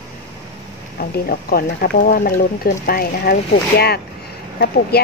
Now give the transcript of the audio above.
เอาดินออกก่อนนะคะ เพราะว่ามันล้นเกินไปนะคะปลูกยาก ถ้าปลูกยาก